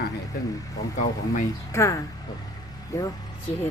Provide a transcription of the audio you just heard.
ให้ทั้งของเก่าของใหม่ ค่ะ ครับ เดี๋ยวสิเห็น